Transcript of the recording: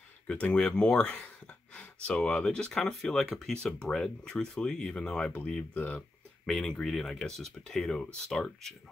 Good thing we have more. So they just kind of feel like a piece of bread, truthfully, even though I believe the main ingredient, I guess, is potato starch. And